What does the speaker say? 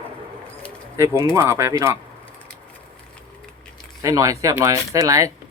ใส่ผงนัวเข้าไปพี่น้อง ใส่หน่อยแซ่บหน่อยใส่หลาย